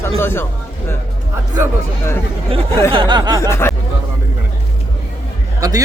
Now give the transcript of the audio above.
സന്തോഷം. കത്തി.